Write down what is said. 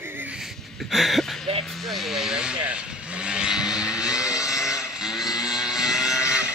Back straightaway right there.